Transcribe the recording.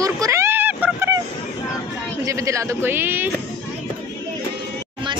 कुरकुरे कुरकुरे मुझे भी दिला दो कोई। मस्त।